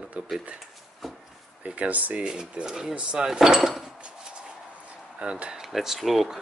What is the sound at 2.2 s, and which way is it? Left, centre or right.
Speech, centre.